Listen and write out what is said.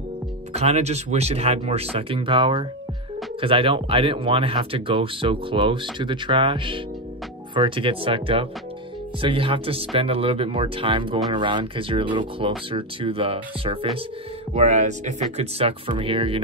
Kind of just wish it had more sucking power, because I didn't want to have to go so close to the trash for it to get sucked up. So you have to spend a little bit more time going around because you're a little closer to the surface. Whereas if it could suck from here,